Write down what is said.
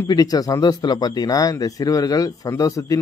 பிடிச்ச சந்தோஷத்தில் பார்த்தீங்கன்னா இந்த சிறுவர்கள் சந்தோஷத்தின்.